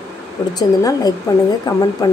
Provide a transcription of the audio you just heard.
பிடிச்சிருந்துன்னா like பண்ணுங்கள், comment பண்ணுங்கள்.